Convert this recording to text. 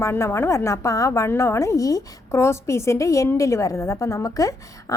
വണ്ണമാണ് വരുന്നത്. അപ്പോൾ ആ വണ്ണമാണ് ഈ ക്രോസ് പീസിന്റെ എൻഡിൽ വരുന്നത്. അപ്പോൾ നമുക്ക്